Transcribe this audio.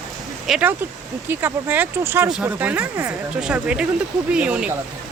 এটাও তো কি কাপড় ভাইয়া? চোষার উপর, তাই না? হ্যাঁ, চোষার উপর। এটা কিন্তু খুবই ইউনিক।